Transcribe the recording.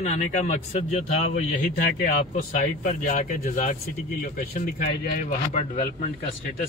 आने का मकसद जो था वो यही था कि आपको साइट पर जाके जज़ाक सिटी की लोकेशन दिखाई जाए, वहाँ पर डेवलपमेंट का स्टेटस।